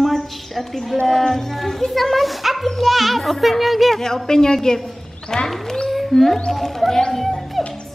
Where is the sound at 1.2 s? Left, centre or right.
Centre.